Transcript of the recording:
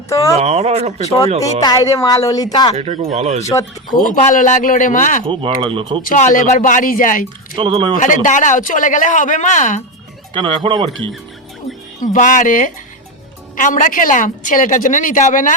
তো। না না, সব পেতামই না তো। সত্যি তাই রে মা ললিতা। এটা খুব ভালো হয়েছে। সত্যি খুব ভালো লাগলো রে মা। খুব ভালো লাগলো, খুব। চল এবার বাড়ি যাই। চলো চলো এবার চলো। আরে দাঁড়াও, চলে গেলে হবে মা? কেন, এখন আবার কি? বারে আমরা খেলাম, ছেলেটার জন্য নিতে হবে না?